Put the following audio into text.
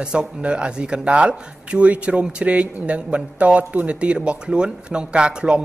សុខនៅអាស៊ីកណ្ដាល ជួយជ្រោមជ្រែងនិងបន្តតួនាទីរបស់ខ្លួនក្នុងការឃ្លាំ